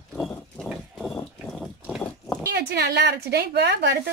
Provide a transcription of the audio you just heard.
வச்சு நல்லா அரைச்சிட்டேன். இப்போ வறுத்து